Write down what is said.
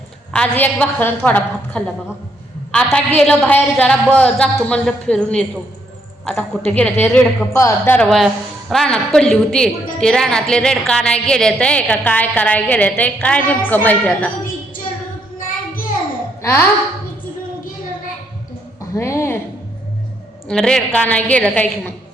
आज एक भाकर आणि थोडा भात खाल्ला बघा. आता गेलं बाहेर जरा जातो म्हणलं, फिरून येतो. आता कुठे गेलं ते रेडकं? दरवा रानात पडली होती. ते रानातले रेडका नाही गेले ते का काय कराय गेले ते काय नेमकं माहिती आता. विचारून नाही गेलं. आ? विचारून गेलं नाही. हे रेडका नाही गेलं काय की मग.